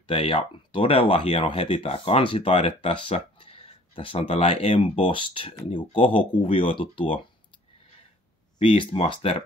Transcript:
Ja todella hieno heti tämä kansitaide tässä. Tässä on tällainen embossed, niin kohokuvioitu tuo Beastmaster.